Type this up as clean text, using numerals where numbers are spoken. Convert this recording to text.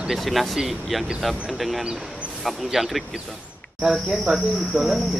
Destinasi yang kita brand dengan Kampung Jangkrik gitu. Kalian berarti dolan.